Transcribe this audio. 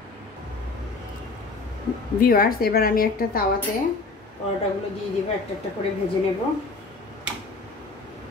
Viewers, এবার আমি একটা তাওয়াতে পরোটাগুলো দিয়ে দিব, একটা একটা করে ভেজে নেব।